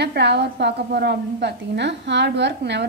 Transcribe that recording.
என்ன ப்ராவர்ப் பார்க்க போகிறோம் அப்படின்னு பார்த்தீங்கன்னா, hard work never.